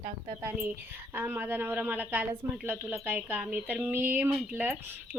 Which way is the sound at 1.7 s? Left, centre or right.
Right.